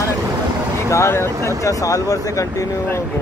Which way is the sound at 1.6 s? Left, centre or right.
Left.